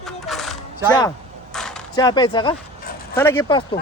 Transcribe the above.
चहा चहा प्यायचा का? चला घे पाचतो.